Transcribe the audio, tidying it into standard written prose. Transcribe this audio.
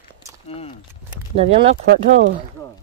Là viếng nó khuất thôi.